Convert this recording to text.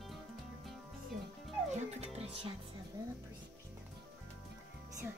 Все, я буду прощаться, Белла пусть спит. Все.